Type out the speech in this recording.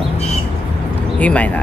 He might not.